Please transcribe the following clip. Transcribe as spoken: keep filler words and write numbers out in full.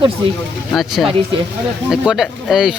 করছি। আচ্ছা। বাড়িতে। কটা এই?